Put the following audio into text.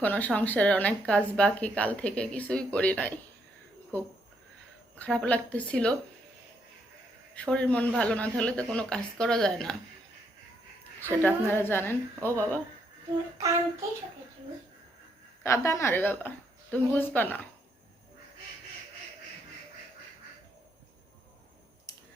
কোনো সংসারের অনেক কাজ বাকি, কাল থেকে কিছুই করি নাই, খুব খারাপ লাগতেছিল। শরীর মন ভালো না থাকলে তো কোনো কাজ করা যায় না, সেটা আপনারা জানেন। ও বাবা, কাঁদা না রে বাবা, তুমি বুঝবা না।